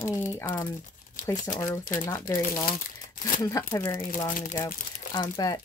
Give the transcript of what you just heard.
Placed an order with her not very long, not very long ago. But